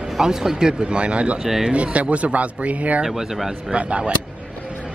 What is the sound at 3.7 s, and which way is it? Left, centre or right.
Speech, right.